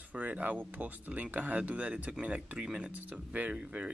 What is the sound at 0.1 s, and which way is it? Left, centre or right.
Speech, right.